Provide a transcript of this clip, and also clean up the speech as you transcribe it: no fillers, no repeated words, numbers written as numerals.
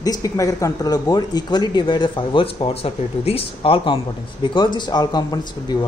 This PIC microcontroller board equally divide the 5 volts power supply to these all components. Because these all components will be